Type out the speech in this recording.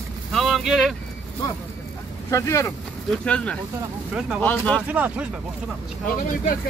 Tamam gelin. Dur. Çözüyorum. Dur çözme. Çözme. Az daha. Boşuna çözme. Boşuna. O zaman yukarı.